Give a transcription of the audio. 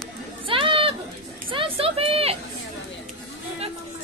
Seb! Seb, stop it!